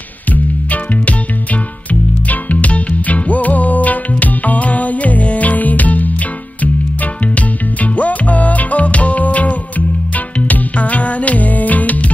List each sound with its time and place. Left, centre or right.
0.3 s music: left
7.3 s music: left